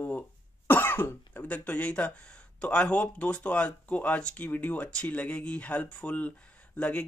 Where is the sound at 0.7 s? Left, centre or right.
Left.